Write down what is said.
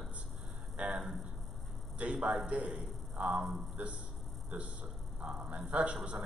And day by day, this manufacturer was